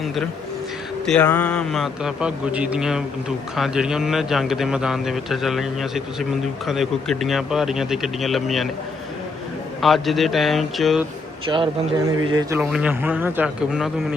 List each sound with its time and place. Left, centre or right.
1.0 s a man's voice: centre
9.8 s a man's voice: centre
11.4 s a man's voice: centre